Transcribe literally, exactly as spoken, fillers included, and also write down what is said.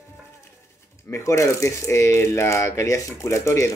Mejora lo que es eh, la calidad circulatoria.